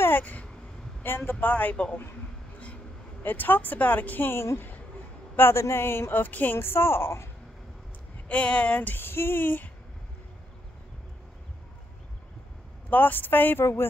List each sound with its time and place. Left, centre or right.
0.2 s speech: left
1.0 s speech: left
1.4 s speech: left
3.2 s speech: left
4.4 s speech: left
6.2 s speech: left
6.6 s speech: left
8.3 s speech: left
8.9 s speech: left
12.9 s speech: left